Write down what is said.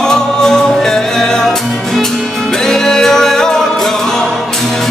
Oh yeah, baby, you're gone.